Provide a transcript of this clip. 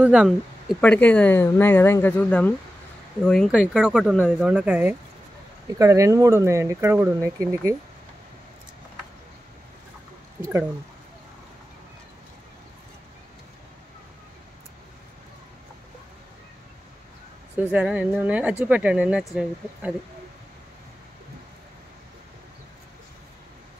చూద్దాం, ఇప్పటికే ఉన్నాయి కదా, ఇంకా చూద్దాము. ఇంకా ఇక్కడ ఒకటి ఉన్నది దొండకాయ, ఇక్కడ 2-3 ఉన్నాయండి, ఇక్కడ కూడా ఉన్నాయి కిందికి, ఇక్కడ ఉంది. చూసారా ఎన్ని ఉన్నాయి? అది చూపెట్టండి ఎన్ని వచ్చినాయి అది.